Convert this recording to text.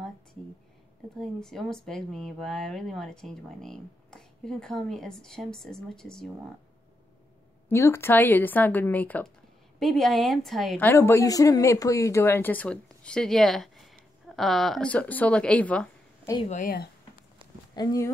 Naughty. She almost begged me, but I really want to change my name. You can call me as Shams as much as you want. You look tired. It's not good makeup. Baby, I am tired. I know, but you shouldn't put your door in أسود. She said, yeah. So like Ava. Ava, yeah. And you?